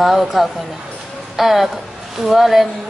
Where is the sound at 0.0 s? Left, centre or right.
Centre.